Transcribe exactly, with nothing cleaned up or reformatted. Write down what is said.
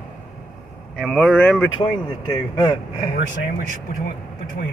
And we're in between the two. We're sandwiched between, between.